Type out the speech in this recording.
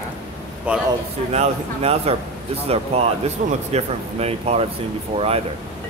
But oh, see, this is our pod. This one looks different from any pod I've seen before either.